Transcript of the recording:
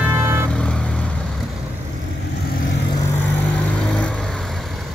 (no speech)